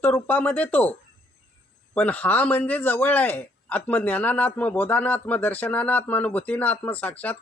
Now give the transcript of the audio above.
रूपामध्ये तो, पण हा म्हणजे जवळ आहे. आत्मज्ञानानं, आत्मबोधानं, आत्मदर्शनानं, आत्मानुभूतीनं, आत्मसाक्षात.